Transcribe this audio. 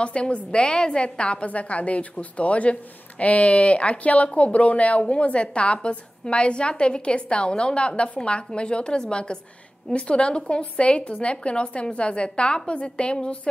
Nós temos 10 etapas da cadeia de custódia. Aqui ela cobrou, né, algumas etapas, mas já teve questão, não da FUMARC, mas de outras bancas, misturando conceitos, né? Porque nós temos as etapas e temos o